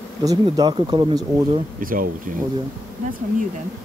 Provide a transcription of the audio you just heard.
Does it mean the darker color means older? It's old, yeah. Old, yeah. That's from you then.